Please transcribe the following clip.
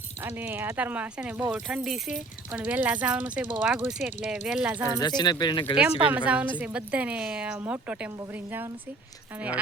અને અત્યારમાં છે ને બહુ ઠંડી છે, પણ વહેલા જવાનું છે, બહુ આઘું છે એટલે વહેલા જવાનું છે. ટેમ્પામાં જવાનું છે, બધાને મોટો ટેમ્પો ભરીને જવાનું છે અને.